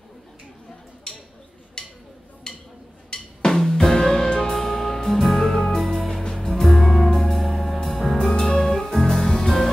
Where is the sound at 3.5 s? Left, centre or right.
Centre.